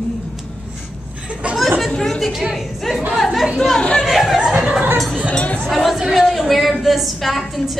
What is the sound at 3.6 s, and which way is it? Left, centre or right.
Speech, centre.